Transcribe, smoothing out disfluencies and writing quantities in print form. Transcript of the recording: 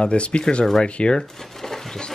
The speakers are right here. Just